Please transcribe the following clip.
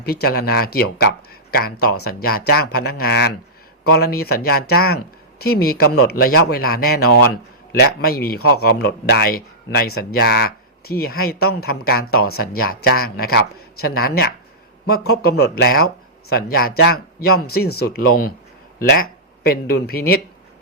พิจารณาเกี่ยวกับการต่อสัญญาจ้างพนักงาน กรณีสัญญาจ้างที่มีกำหนดระยะเวลาแน่นอน และไม่มีข้อกำหนดใดในสัญญาที่ให้ต้องทำการต่อสัญญาจ้างนะครับ ฉะนั้นเนี่ย เมื่อครบกำหนดแล้ว สัญญาจ้างย่อมสิ้นสุดลง และเป็นดุลพินิจ